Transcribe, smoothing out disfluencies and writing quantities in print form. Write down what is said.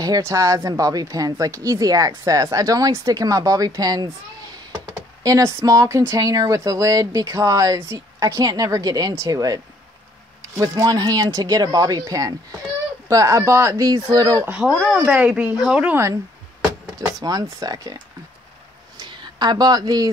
Hair ties and bobby pins, like easy access. I don't like sticking my bobby pins in a small container with a lid because I can't never get into it with one hand to get a bobby pin. But I bought these little, hold on, baby, hold on. Just 1 second. I bought these.